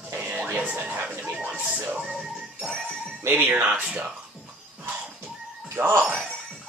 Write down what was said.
And yes, that happened to me once, so maybe you're not stuck. God.